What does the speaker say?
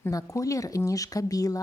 На колір ніжка біла.